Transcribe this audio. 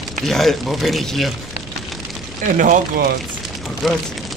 Ja, wo bin ich hier? In Hogwarts. Oh Gott.